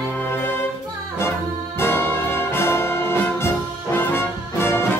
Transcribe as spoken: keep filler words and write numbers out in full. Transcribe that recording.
(no speech)